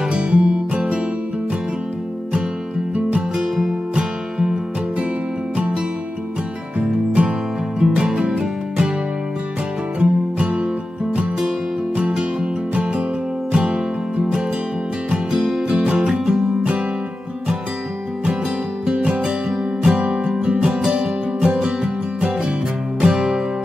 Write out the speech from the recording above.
(no speech)